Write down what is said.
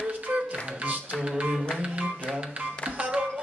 Got a story raindrop. I don't.